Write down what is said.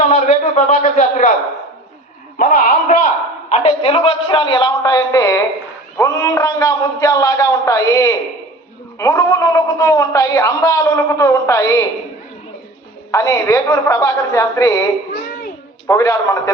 ఉన్నారు వేటూరి ప్రభాకర శాస్త్రి గారు. మన ఆంధ్ర అంటే తెలుగు అక్షరాలు ఎలా ఉంటాయంటే గుండ్రంగా ముత్యాల్లాగా ఉంటాయి, మురుగులు ఉలుకుతూ ఉంటాయి, అందాలు ఉలుకుతూ ఉంటాయి అని వేటూరి ప్రభాకర శాస్త్రి పొగిడారు మన.